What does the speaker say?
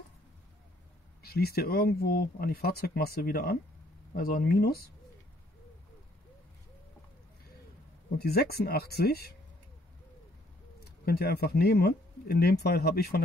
Schließt ihr irgendwo an die Fahrzeugmasse wieder an, also an Minus. Und die 86 könnt ihr einfach nehmen. In dem Fall habe ich von